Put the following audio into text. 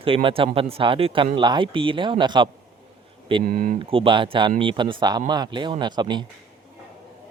เคยมาจำพรรษาด้วยกันหลายปีแล้วนะครับ เป็นครูบาอาจารย์มีพรรษามากแล้วนะครับนี่